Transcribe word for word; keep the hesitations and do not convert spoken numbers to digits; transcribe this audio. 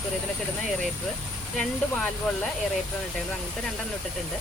അക്വേറിയത്തിലൊക്കെ ഇടുന്ന എയറേറ്റർ, രണ്ട് വാൽവുള്ള എയറേറ്ററാണ് ഇട്ടേക്കുന്നത്. അങ്ങനത്തെ രണ്ടെണ്ണം ഇട്ടിട്ടുണ്ട്.